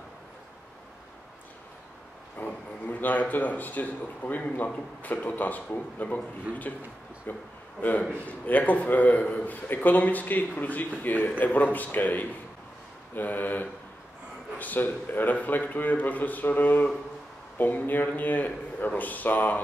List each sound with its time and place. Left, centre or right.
2.3 s a man's voice: left